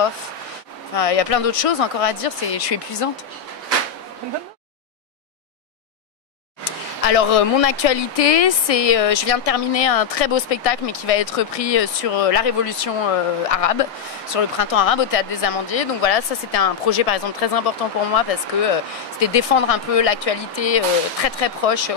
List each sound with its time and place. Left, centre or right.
0.9 s speech: left
6.6 s speech: left